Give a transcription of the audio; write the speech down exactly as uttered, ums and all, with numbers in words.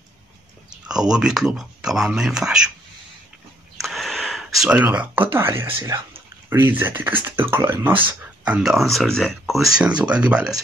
هو بيطلبه، طبعا ما ينفعش. السؤال الرابع، قطع عليه أسئلة. Read the text، اقرأ النص، and answer the questions، وأجب على الأسئلة.